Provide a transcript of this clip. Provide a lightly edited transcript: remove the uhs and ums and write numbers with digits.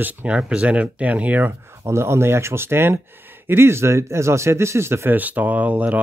Just, you know, present it down here on the actual stand. It is, as I said, this is the first style that